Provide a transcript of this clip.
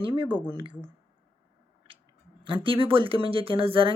मी बघून घेऊ. आणि ती बी बोलते म्हणजे तिनं जरा.